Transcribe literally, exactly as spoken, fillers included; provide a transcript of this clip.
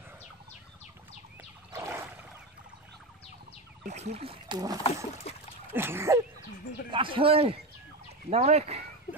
না অনেক।